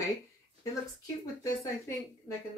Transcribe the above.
It looks cute with this, I think, like a